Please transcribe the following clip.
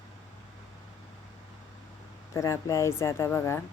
तर आपल्या आईचं आता बघा.